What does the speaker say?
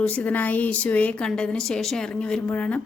ക്രൂശിതനായ ഈശോയെ കണ്ടതിന് ശേഷം ഇറങ്ങി വരുമ്പോഴാണ്.